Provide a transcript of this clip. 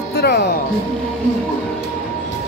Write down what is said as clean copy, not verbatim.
들어.